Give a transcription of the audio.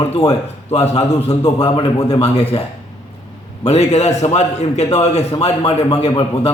મળતું હોય તો આ સાધુ સંતો માટે પોતે માંગે છે. ભલે કદાચ સમાજ એમ કહેતા હોય કે સમાજ માટે માંગે, પણ પોતાનું.